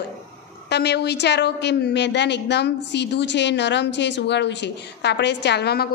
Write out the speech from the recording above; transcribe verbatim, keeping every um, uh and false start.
તમે એવું વિચારો કે મેદાન એકદમ સીધું છે, નરમ છે, સુવાળું છે, તો આપણે ચાલવામાં.